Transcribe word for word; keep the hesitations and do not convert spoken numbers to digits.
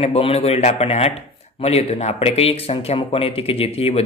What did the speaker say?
બમણું કર્યું એટલે આપણને આઠ મળ્યું હતું. અને આપણે કઈ એક સંખ્યા મૂકવાની હતી કે જેથી એ.